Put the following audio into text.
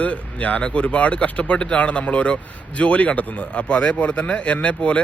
ഞാനൊക്കെ ഒരുപാട് കഷ്ടപ്പെട്ടിട്ടാണ് നമ്മളോരോ ജോലി കണ്ടെത്തുന്നത്. അപ്പോൾ അതേപോലെ തന്നെ എന്നെ പോലെ